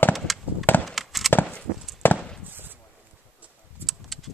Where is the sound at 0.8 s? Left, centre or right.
Centre.